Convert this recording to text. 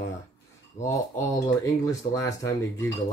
All the English the last time they gave the